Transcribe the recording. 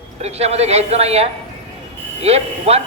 रिक्षामध्ये घ्यायचं नाही आहे. 1 1.